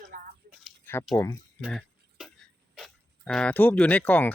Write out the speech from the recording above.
ครับผมนะ ธูปอยู่ในกล่อง